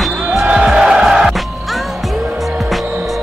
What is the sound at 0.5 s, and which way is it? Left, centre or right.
Music, centre.